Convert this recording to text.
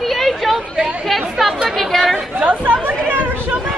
The angel. Can't stop looking at her. Don't stop looking at her. She'll